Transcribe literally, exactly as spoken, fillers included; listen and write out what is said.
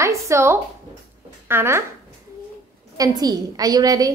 So Anna and T, are you ready?